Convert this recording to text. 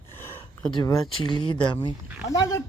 O, diba? Chili, dami. Another.